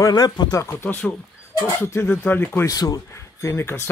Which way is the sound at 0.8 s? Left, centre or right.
Left.